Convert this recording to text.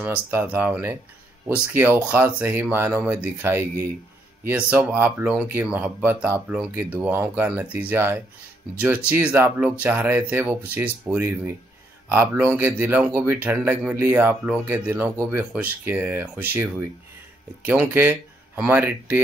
समझता था उन्हें, उसकी औकात सही मायनों में दिखाई गई। ये सब आप लोगों की मोहब्बत, आप लोगों की दुआओं का नतीजा है। जो चीज़ आप लोग चाह रहे थे वो चीज़ पूरी हुई। आप लोगों के दिलों को भी ठंडक मिली, आप लोगों के दिलों को भी खुशी हुई, क्योंकि हमारी।